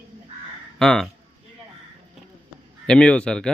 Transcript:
MEO Sarka?